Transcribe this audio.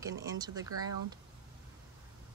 Into the ground.